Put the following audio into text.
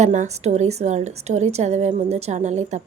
Stories world. Story చదివే ముందు ఛానల్ని.